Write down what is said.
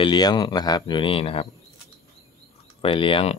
เลี้ยงนะครับ อยู่นี่นะครับ ไฟเลี้ยง